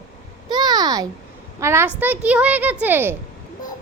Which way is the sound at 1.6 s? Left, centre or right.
Centre.